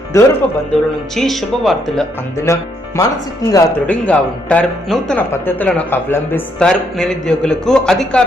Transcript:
దూరపు బంధువుల నుంచి శుభవార్తలు అందున. మానసికంగా దృఢంగా ఉంటారు. నూతన పద్ధతులను అవలంబిస్తారు. నిరుద్యోగులకు అధికారుల